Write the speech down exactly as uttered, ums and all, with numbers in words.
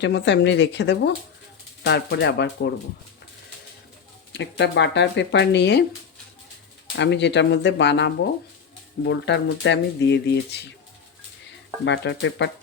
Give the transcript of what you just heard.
মতো এমনি রেখে দেবো, তারপরে আবার করব। একটা বাটার পেপার নিয়ে আমি যেটার মধ্যে বানাবো বোলটার মধ্যে আমি দিয়ে দিয়েছি বাটার পেপার।